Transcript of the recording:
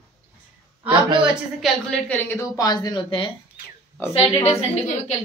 आप लोग अच्छे से कैलकुलेट करेंगे तो वो 5 दिन होते हैं। सैटरडे संडे को भी।